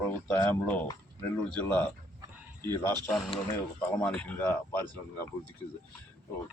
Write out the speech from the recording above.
ప్రభుత్వ హయాంలో నెల్లూరు జిల్లా ఈ రాష్ట్రాల్లోనే ఒక తలమానికంగా పారిశ్రామిక అభివృద్ధికి.